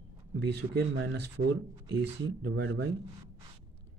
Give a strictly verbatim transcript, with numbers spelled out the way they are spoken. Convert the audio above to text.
B square minus four A C divide by.